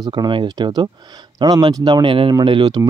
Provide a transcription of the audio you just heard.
ಕಡಿಮೆ ಆಗಿದೆ ಅಷ್ಟೇ ಇವತ್ತು. ನೋಡೋಣ ಚಿಂತಾಮಣಿ ಏನೇನು ಮಂಡಿಯಲ್ಲಿ ಇವತ್ತು.